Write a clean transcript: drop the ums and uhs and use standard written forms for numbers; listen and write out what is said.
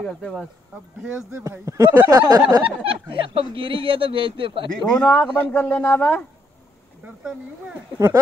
करते बस। अब भेज दे भाई। अब गिरी गया तो भेज दे भाई। दोनों आंख बंद कर लेना अब। डरता नहीं हूँ मैं।